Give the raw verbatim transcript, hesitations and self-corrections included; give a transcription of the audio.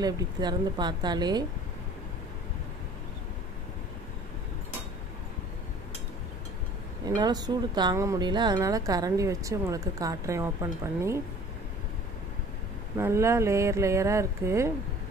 இப்படி திறந்து பார்த்தாலே என்னால் சூடு தாங்க முடியல, அதனால் கரண்டி வச்சு உங்களுக்கு காட்டுறேன். ஓப்பன் பண்ணி நல்லா லேயர் லேயராக இருக்குது.